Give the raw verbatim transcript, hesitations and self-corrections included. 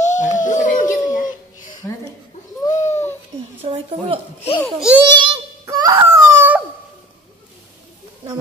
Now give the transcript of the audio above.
Mana teh tadi? Gitu ya. Mana teh? Assalamualaikum dulu. Assalamualaikum. Ikut.